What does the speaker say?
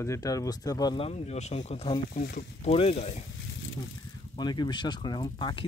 যেটা আর বুঝতে পারলাম যে অসংখ্য ধান কিন্তু পড়ে যায়, অনেকে বিশ্বাস করেন। এখন পাখি।